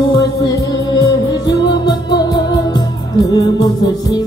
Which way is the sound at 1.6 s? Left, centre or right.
Centre.